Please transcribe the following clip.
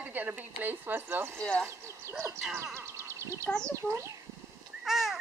To get a big place first though. Yeah. Du gamle hund.